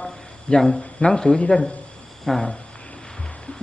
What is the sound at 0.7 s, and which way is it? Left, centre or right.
Speech, left.